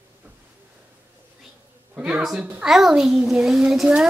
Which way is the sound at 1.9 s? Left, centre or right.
Centre.